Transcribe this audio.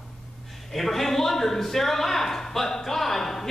Abraham wondered and Sarah laughed, but God